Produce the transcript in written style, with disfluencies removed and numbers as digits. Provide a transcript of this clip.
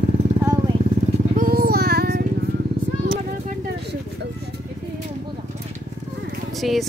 Oh wait. Who won? Cheese.